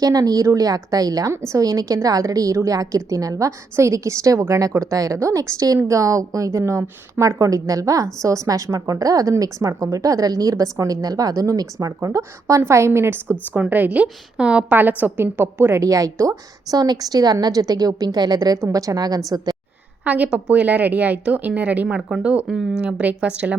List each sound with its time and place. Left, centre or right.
0.0 s a woman's voice: right
1.3 s a woman's voice: right
1.5 s a woman's voice: right
9.4 s a woman's voice: right
12.0 s a woman's voice: right
13.5 s a woman's voice: right
15.8 s a woman's voice: right
20.1 s a woman's voice: right
22.4 s speech: centre
22.8 s a woman's voice: centre